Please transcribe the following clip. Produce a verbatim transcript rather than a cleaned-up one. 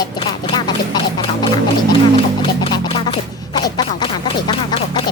เจ็ดแปดเจ็ดเก้าแปดสิบแปดเอ็ดแปดสองแปดสามแปดสี่แปดห้าแปดหกแปดเจ็ดแปดแปดแปดเก้าเก้าสิบเก้าเอ็ดเก้าสองเก้าสามเก้าสี่เก้าห้าเก้าหกเก้าเจ็ด